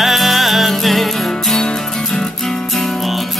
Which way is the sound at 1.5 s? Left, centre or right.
Centre.